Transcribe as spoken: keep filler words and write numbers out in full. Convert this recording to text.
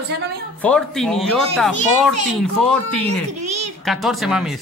catorce, idiota. catorce, catorce. catorce, mamis.